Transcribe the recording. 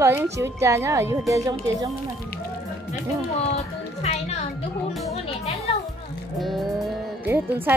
Los yeej tsis ua cas nyob, yus tias zoo ces zoo na. Ces tus ntxhais.